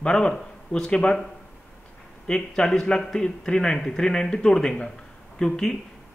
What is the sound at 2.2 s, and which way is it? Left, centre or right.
Speech, centre.